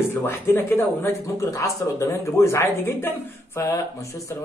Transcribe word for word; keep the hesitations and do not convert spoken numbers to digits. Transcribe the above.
لوحدنا كده، ويونايتد ممكن يتعثر قدام يانج بويز عادي جدا. فمانشستر.